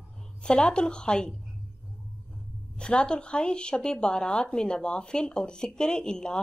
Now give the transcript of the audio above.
सलातुल खैर। सलातुल खैर शब बारात में नवाफिल और ज़िक्र।